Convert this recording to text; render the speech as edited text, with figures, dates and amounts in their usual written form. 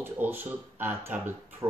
Also a Tablet Pro.